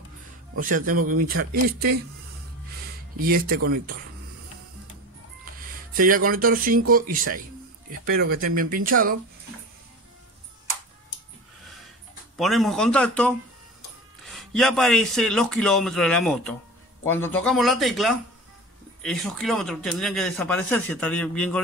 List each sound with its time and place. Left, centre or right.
0.6 s speech: right
3.2 s speech: right
5.9 s speech: right
12.4 s speech: centre